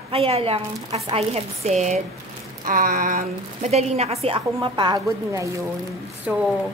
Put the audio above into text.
Kaya lang, as I have said, madali na kasi akong mapagod ngayon. So,